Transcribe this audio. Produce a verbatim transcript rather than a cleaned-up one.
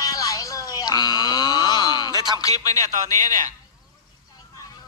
ไหลเลยอ่ะ อืมได้ทำคลิปไหมเนี่ยตอนนี้เนี่ย